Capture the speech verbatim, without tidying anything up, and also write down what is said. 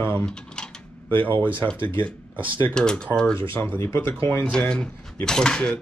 Um, they always have to get a sticker or cards or something. You put the coins in, you push it.